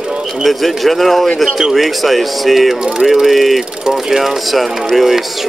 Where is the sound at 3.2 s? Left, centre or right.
Centre.